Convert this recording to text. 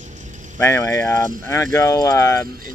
But anyway, I'm gonna go.